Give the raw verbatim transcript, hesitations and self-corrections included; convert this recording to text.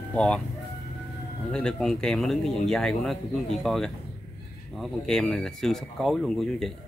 Bò. Thấy được con kem nó đứng cái dàn dai của nó cô chú anh chị coi kìa. Đó, con kem này là xương sắp cối luôn cô chú anh chị.